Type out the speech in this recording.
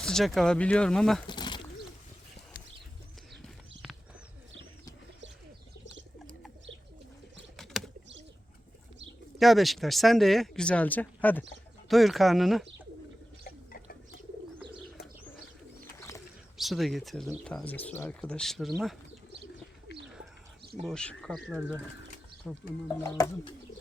Sıcak hava biliyorum ama. Gel Beşiktaş, sen de ye güzelce. Hadi doyur karnını. Su da getirdim, taze su arkadaşlarıma. Boş kaplarda toplamam lazım.